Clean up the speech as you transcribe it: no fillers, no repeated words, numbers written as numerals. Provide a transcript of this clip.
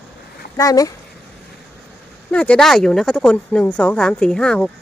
ได้ไหม น่าจะได้อยู่นะคะทุกคน 1 2 3 4 5 6